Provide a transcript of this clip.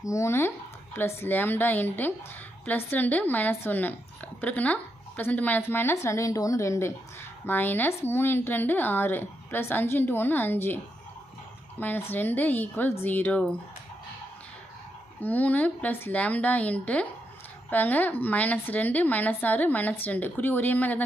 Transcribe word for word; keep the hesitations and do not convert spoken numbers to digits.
மூணு plus lambda into plus ரெண்டு minus ஒன்று பெருக்குனா plus into minus minus ரெண்டு இன்ட்டு ஒன்று ரெண்டு மைனஸ் மூணு இன்ட்டு ரெண்டு ஆறு ப்ளஸ் அஞ்சு இன்ட்டு ஒன்று அஞ்சு மைனஸ் ரெண்டு ஈக்குவல் ஜீரோ. மூணு plus lambda into பாருங்க, மைனஸ் ரெண்டு மைனஸ் ஆறு மைனஸ் ரெண்டு, குறி ஒரே மாதிரி தான்.